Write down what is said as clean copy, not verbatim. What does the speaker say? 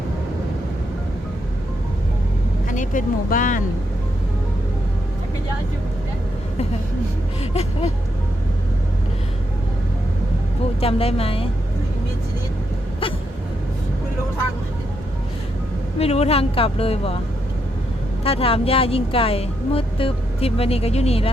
อันนี้เป็นหมู่บ้าน จักรยานอยู่เนี่ย ผู้จำได้ไหม มีชีวิต ไม่รู้ทาง ไม่รู้ทางกลับเลยบ่ ถ้าถามย่ายิ่งไกลมืดตึบทิมไปนี่ก็อยู่นี่ละ